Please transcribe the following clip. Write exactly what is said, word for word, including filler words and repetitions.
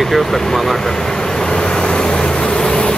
Перекресток Монако.